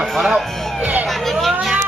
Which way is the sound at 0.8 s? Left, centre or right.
Right.